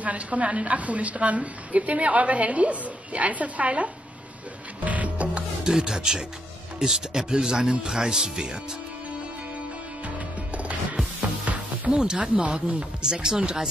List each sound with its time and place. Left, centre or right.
0.0 s a woman's voice: right
4.8 s music: right
5.6 s a man's voice: centre
10.0 s music: right
11.9 s speech: centre
13.0 s a man's voice: centre